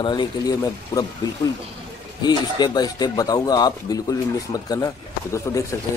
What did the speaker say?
बनाने के लिए मैं पूरा बिल्कुल ही step by step बताऊंगा, आप बिल्कुल भी मिस मत करना। तो दोस्तों देख सकते हैं।